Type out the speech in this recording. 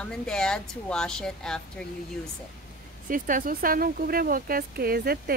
And Dad to wash it after you use it. Si estás usando un cubrebocas que es de